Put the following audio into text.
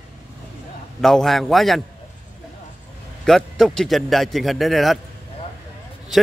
Đầu hàng quá nhanh. Kết thúc chương trình đài truyền hình đến đây hết.